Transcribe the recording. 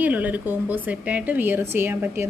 ഒരു കോംബോ സെറ്റായിട്ട് വിയർ ചെയ്യാൻ പറ്റിയ.